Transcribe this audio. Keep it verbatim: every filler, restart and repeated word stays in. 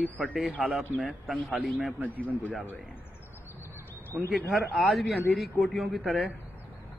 फटे हालात में, तंग हाली में अपना जीवन गुजार रहे हैं। उनके घर आज भी अंधेरी कोठियों की तरह।